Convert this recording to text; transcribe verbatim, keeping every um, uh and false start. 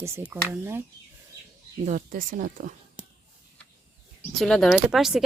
কিছুই করার নাই, ধরতেছে না তো। চুলা ধরাইতে পারছি।